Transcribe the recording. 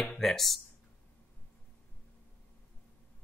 This.